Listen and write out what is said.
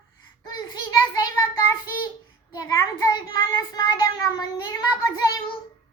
તુલસીદાસ આવ્યા કાશી, તે રામચરિત માનસ મહાદેવના મંદિરમાં પધરાવ્યું.